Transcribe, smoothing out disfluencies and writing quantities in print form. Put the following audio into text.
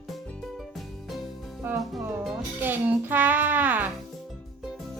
โอ้โห เก่งค่ะ